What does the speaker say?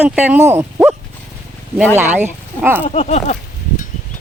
แตงโมอุ๊ยแม่นหลายอ้อ